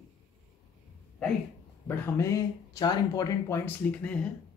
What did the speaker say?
Right. But हमें चार important points लिखने हैं।